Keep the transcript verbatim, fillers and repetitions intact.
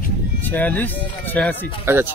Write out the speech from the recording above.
छियालीस छियासी। अच्छा।